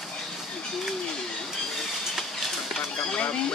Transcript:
បានកាមេរ៉ា។